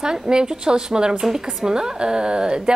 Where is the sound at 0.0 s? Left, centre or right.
Right.